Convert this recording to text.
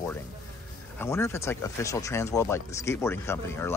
I wonder if it's like official Transworld, like the skateboarding company, or